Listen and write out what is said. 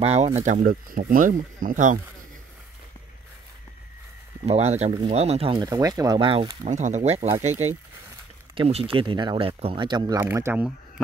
Bao nó trồng được một mớ mảng thon, bờ bao ta trồng được một mớ mảng thon, người ta quét cái bờ bao mảng thon, ta quét lại cái mô sinh kia thì nó đậu đẹp. Còn ở trong lòng ở trong.